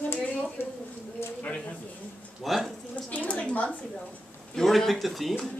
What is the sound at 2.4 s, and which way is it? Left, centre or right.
Speech, centre.